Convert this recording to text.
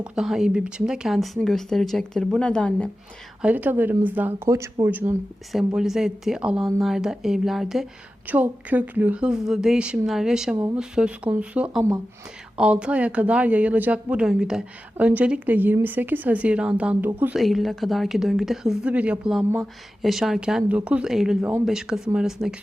Daha iyi bir biçimde kendisini gösterecektir. Bu nedenle haritalarımızda Koç burcunun sembolize ettiği alanlarda, evlerde çok köklü, hızlı değişimler yaşamamız söz konusu ama 6 aya kadar yayılacak bu döngüde öncelikle 28 Haziran'dan 9 Eylül'e kadarki döngüde hızlı bir yapılanma yaşarken 9 Eylül ve 15 Kasım arasındaki